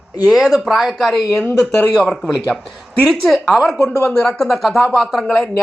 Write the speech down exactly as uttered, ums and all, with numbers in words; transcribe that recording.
ഏത് പ്രായക്കാരെ എന്ത് തെറിയും അവർക്ക് വിളിക്കാം. തിരിച്ച് അവർ കൊണ്ടുവന്ന് ഇറക്കുന്ന കഥാപാത്രങ്ങളെ.